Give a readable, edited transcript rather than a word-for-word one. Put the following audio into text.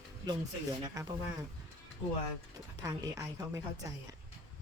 ลงสื่อนะคะ เพราะว่ากลัวทาง AI เขาไม่เข้าใจอ่ะ